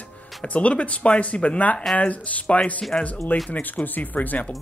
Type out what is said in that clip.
It's a little bit spicy, but not as spicy as Layton Exclusif, for example.